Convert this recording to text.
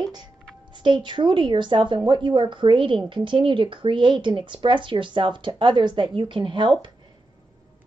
Stay true to yourself and what you are creating. Continue to create and express yourself to others that you can help.